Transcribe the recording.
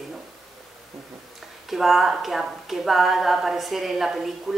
¿No? Que va a aparecer en la película.